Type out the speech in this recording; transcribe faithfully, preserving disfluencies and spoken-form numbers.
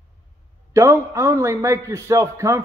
Don't only make yourself comfortable.